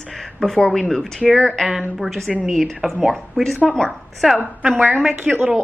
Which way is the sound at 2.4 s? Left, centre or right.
Centre.